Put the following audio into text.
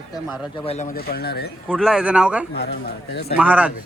त्या महाराजच्या बैलामध्ये पळणार आहे. कुठला याचं नाव काय? महाराज, महाराज त्याच्या. महाराज.